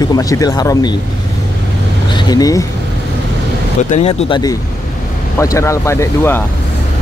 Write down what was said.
Ke Masjidil Haram nih. Ini hotelnya tuh tadi, Fajar Al Padek 2.